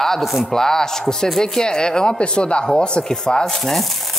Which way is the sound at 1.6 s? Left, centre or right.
Left.